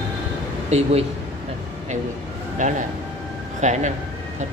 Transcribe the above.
EQ, EQ đó là khả năng.